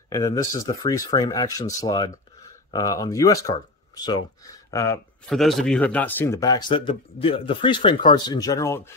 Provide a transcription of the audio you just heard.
And then this is the freeze frame action slide on the US card. So for those of you who have not seen the backs, the freeze frame cards in general,